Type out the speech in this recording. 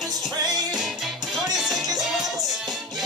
Train, 30 seconds left.